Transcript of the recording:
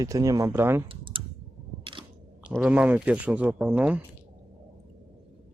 To nie ma brań. Ale mamy pierwszą złapaną.